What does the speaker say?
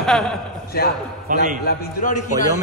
O sea, la pintura original.